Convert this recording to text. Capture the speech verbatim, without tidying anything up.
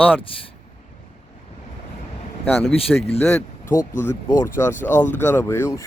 Harç. Yani bir şekilde topladık, borç harç aldık arabayı.